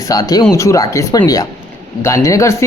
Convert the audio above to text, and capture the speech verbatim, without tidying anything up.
સાથે હું છું રાકેશ પંડ્યા. ગાંધીનગર સ્થિત.